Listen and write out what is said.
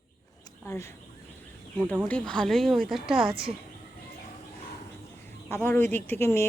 আর মোটামুটি ভালোই ওয়েদারটা আছে। আবার ওই দিক থেকে মেঘ।